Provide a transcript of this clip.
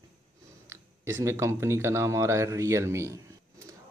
इसमें कंपनी का नाम आ रहा है रियलमी।